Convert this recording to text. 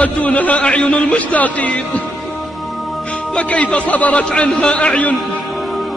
دونها أعين المشتاقين، وكيف صبرت عنها أعين.